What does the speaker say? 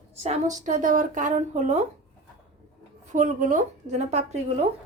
চামচটা দেওয়ার কারণ হলো ফুলগুলো যেন পাপড়িগুলো।